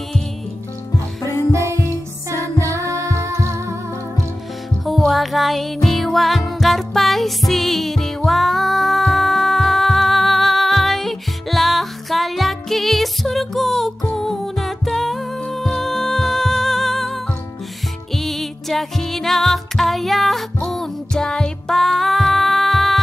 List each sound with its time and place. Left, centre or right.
1.2 s music: left
1.5 s music: right
4.8 s music: centre